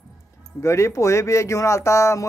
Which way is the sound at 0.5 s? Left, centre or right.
Left.